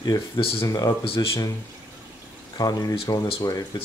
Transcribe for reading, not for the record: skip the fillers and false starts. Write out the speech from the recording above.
If this is in the up position, continuity is going this way. If it's